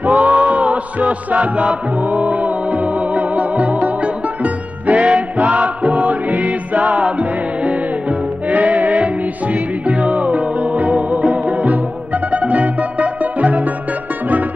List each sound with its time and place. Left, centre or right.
0.0 s music: right